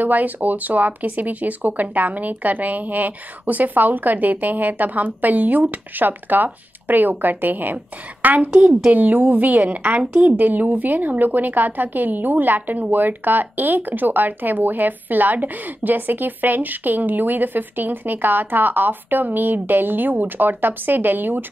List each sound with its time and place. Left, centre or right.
0.0 s a woman's voice: right